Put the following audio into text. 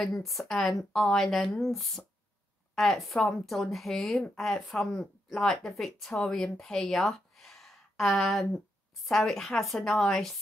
Islands from Dunholme, from like the Victorian Pier. So it has a nice